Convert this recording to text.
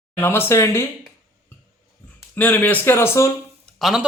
నమస్తే అండి, నేను మీ ఎస్కే రసూల్. అనంత.